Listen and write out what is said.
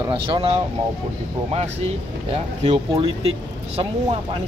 Internasional maupun diplomasi, ya, geopolitik, semua Pak Anies.